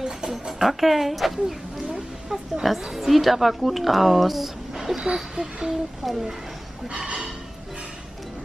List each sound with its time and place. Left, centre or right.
0.3 s speech: centre
1.9 s a sound: centre
2.6 s a woman's voice: centre
4.7 s a sound: centre
5.0 s speech: centre
6.0 s speech: centre